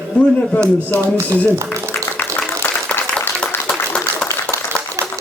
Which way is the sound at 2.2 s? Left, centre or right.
Left.